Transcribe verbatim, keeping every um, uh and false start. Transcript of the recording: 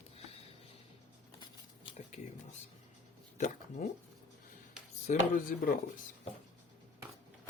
Такий у нас. Так, ну, з цим розібрались.